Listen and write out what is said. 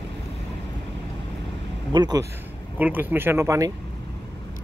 Glucose মিশানো পানি।